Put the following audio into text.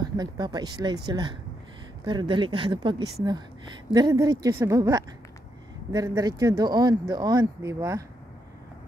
Nagpapa-slide sila. Pero delikado pag snow. Dire-diretso sa baba. Dire-diretso doon, doon, di ba?